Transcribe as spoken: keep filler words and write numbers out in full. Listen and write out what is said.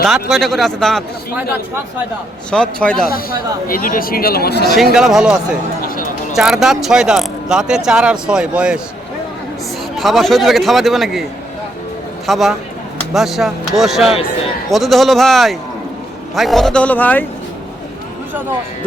দাঁত কয়টা করে আছে? দাঁত সব ছয় দাঁত। এই দুটো সিংডালা। সিংডালা ভালো আছে। চার দাঁত, ছয় দাঁত, দাঁতে চার আর ছয় বয়স। থাবা শহীদ ভাইকে থাবা দেবে নাকি? থাবা বাসা বসা। কত হলো ভাই? ভাই কত হলো ভাই?